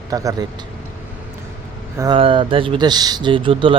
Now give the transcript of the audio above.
টাকার রেট। দেশ বিদেশ যে যুদ্ধ।